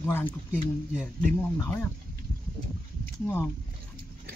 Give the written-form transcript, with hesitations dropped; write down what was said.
Qua ăn cục chiên về đi muốn không nổi không? Ngon.